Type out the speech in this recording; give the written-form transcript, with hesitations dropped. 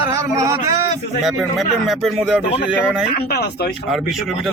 ম্যাপের মধ্যে আর বেশি জায়গা নাই, আর 20 কিলোমিটার।